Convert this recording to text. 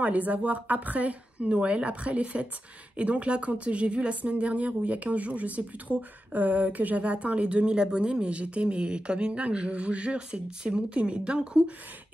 À les avoir après Noël, après les fêtes. Et donc là, quand j'ai vu la semaine dernière, ou il y a 15 jours, je sais plus trop, que j'avais atteint les 2000 abonnés, mais j'étais comme une dingue, je vous jure, c'est monté mais d'un coup.